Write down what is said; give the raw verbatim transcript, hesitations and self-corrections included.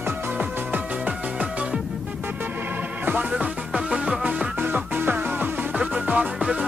Winding up the temperature, increasing up the sound. Everybody in the